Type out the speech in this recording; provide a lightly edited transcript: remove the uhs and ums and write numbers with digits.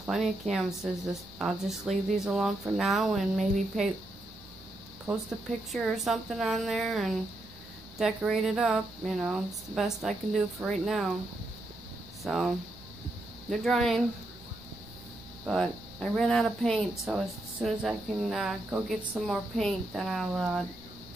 Plenty of canvases. I'll just leave these alone for now and maybe post a picture or something on there and decorate it up. You know, it's the best I can do for right now. So they're drying, but I ran out of paint, so as soon as I can go get some more paint, then I'll